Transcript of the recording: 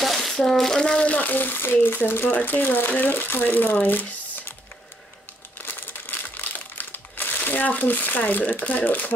Got some, I know they're not in season, but I do like, they look quite nice. They are from Spain, but they look quite